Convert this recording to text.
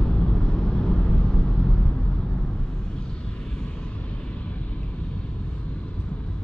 (no speech)